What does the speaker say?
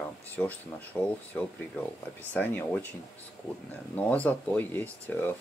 Все, что нашел, все привел. Описание очень скудное, но зато есть.